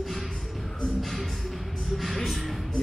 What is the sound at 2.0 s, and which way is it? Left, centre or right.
Music, centre.